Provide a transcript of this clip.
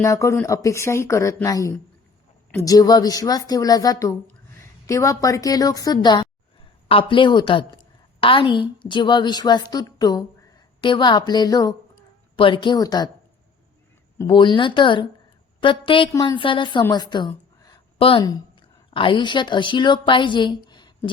कुणाकडून अपेक्षाही करत नाही. जेव्हा विश्वास ठेवला जातो तेव्हा परके लोकसुद्धा आपले होतात आणि जेव्हा विश्वास तुटतो तेव्हा आपले लोक परके होतात. बोलणं तर प्रत्येक माणसाला समजतं, पण आयुष्यात अशी लोक पाहिजे.